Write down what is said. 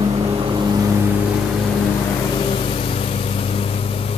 (no speech)